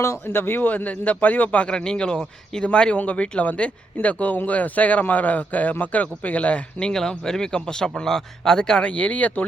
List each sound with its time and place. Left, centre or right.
0.3 s a man's voice: left
1.7 s a man's voice: centre
6.7 s speech: centre
8.8 s speech: left